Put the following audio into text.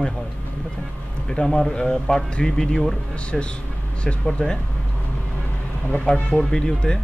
হয়, ঠিক আছে। এটা আমার পার্ট 3 ভিডিওর শেষ পর্যায়ে। আমরা পার্ট 4 ভিডিওতে।